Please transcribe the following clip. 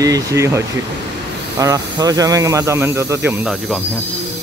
一起回去。好了，我下面干嘛？咱们都对我们打去广片。